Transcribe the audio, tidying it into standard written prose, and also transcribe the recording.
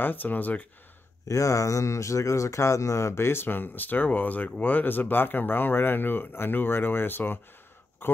And I was like, yeah. And then she's like, there's a cat in the basement stairwell. I was like, what? Is it black and brown? Right? I knew right away. So, of